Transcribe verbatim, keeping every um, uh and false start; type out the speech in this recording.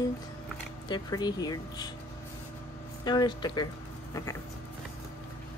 They're pretty huge. No, there's sticker. Okay.